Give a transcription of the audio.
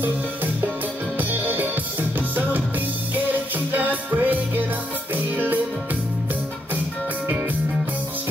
Some people get a cheap life breaking up the speed limit.